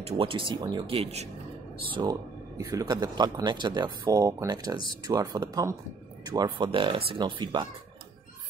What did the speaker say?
To what you see on your gauge. So if you look at the plug connector, there are four connectors. Two are for the pump, two are for the signal feedback.